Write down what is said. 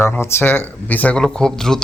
কারণ হচ্ছে ভিসাগুলো খুব দ্রুত।